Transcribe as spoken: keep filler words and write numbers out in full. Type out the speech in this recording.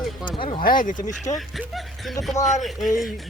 আরে হয়ে গেছে মিস্টেক, কিন্তু তোমার এই।